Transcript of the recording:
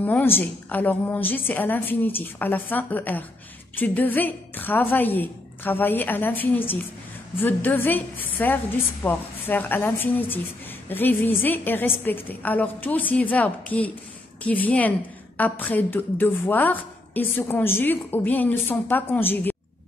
Manger. Alors manger, c'est à l'infinitif, à la fin ER. Tu devais travailler, travailler à l'infinitif. Vous devez faire du sport, faire à l'infinitif. Réviser et respecter. Alors tous ces verbes qui viennent après devoir, ils se conjuguent ou bien ils ne sont pas conjugués.